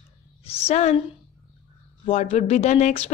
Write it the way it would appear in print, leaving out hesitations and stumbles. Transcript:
Sun. What would be the next